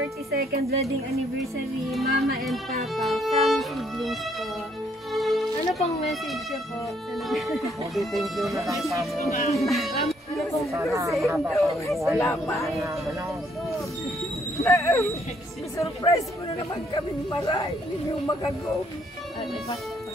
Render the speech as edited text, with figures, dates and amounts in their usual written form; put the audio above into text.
42nd wedding anniversary, Mama and Papa, from siblings po. Ano pong message niyo po? Okay, thank you na lang pa mo. Sana mahaba pa ang buhay. Salamat. Ano? Surprise mo na naman kami maray. Ninyong magagom.